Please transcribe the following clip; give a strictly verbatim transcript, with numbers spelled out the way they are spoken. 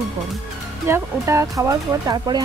গরম। যাক, ওটা খাওয়ার পর তারপরে।